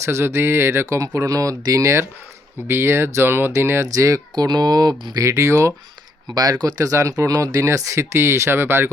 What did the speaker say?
যদি এরকম পুরনো দিনের বিয়ে, জন্মদিনের যে কোনো ভিডিও বাইর করতে চান, পুরনো দিনের স্মৃতি হিসাবে বাইর।